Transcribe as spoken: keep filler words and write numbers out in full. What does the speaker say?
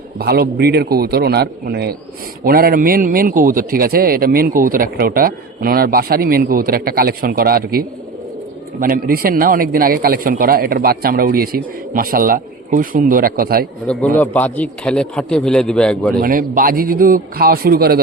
ভালো ব্রিডের কবুতর ওনার, মানে ওনার একটা মেন মেন কবুতর, ঠিক আছে, এটা মেন কবুতর একটা, ওটা মানে ওনার বাসারই মেন কবুতর একটা কালেকশন করা আর কি, মানে রিসেন্ট না, অনেকদিন আগে কালেকশন করা। এটার বাচ্চা আমরা উড়িয়েছি, মাশাল্লাহ খুবই সুন্দর এক কথায়। এটা বলবো বাজি খেলে ফাটিয়ে ফেলে দিবে একবারে। মানে বাজি যদি খাওয়া শুরু করে।